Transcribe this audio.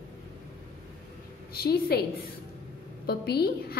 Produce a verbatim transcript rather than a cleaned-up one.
She says, "Puppy."